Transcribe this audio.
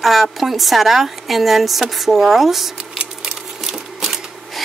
poinsettia and then some florals.